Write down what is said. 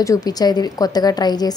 చూపించా, ఇది కొత్తగా ట్రై చేసి.